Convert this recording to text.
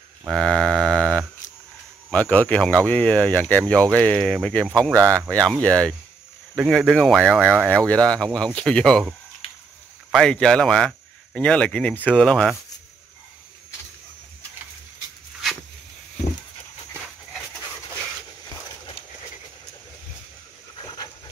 Mà mở cửa kia Hồng Ngọc với Vàng Kem vô, cái Mỹ Kim phóng ra phải ẩm về, đứng ở ngoài ẹo ẹo vậy đó, không chịu vô. Phải đi chơi lắm hả? Nhớ là kỷ niệm xưa lắm hả?